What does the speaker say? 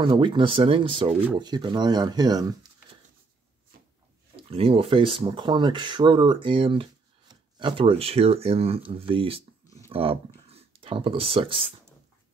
In the weakness inning, so we will keep an eye on him. And he will face McCormick, Schroeder, and Etheridge here in the top of the sixth.